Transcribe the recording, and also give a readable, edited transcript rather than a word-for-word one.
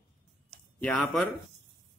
यहाँ पर।